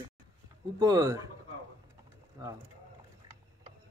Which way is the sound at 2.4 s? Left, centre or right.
Centre.